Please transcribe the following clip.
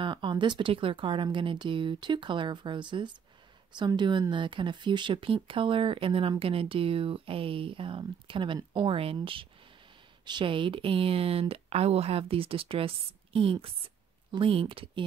On this particular card, I'm going to do two color of roses. So I'm doing the kind of fuchsia pink color, and then I'm going to do a kind of an orange shade, and I will have these Distress inks linked.